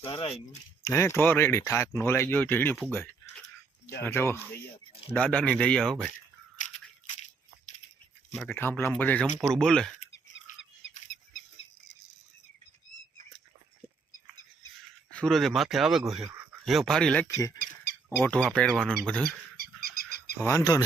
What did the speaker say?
હે તો રેડી, થાક નો લાગી હોય તો એની ફુગાય. જો દાદાની દયા હો ભાઈ. બાકી થાંભલામાં બધે જમપુરું બોલે. સૂરજે માથે આવે ગયો છે, એ ભારી લાગીએ ઓઢવા પહેરવાનું ને બધું, વાંધો નહીં.